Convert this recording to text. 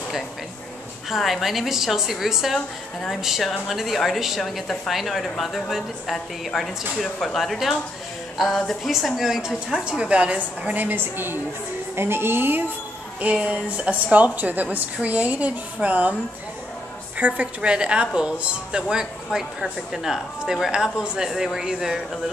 Okay, ready? Hi, my name is Chelsea Russo, and I'm one of the artists showing at the Fine Art of Motherhood at the Art Institute of Fort Lauderdale. The piece I'm going to talk to you about is, her name is Eve. And Eve is a sculpture that was created from perfect red apples that weren't quite perfect enough. They were apples that they were either a little